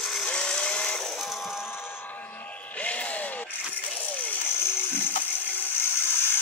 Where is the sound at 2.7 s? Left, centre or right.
Centre.